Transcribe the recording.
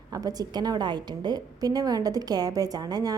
അപ്പോൾ ചിക്കൻ അവിടെ ആയിട്ടുണ്ട്. പിന്നെ വേണ്ടത് ക്യാബേജാണ്. ഞാൻ.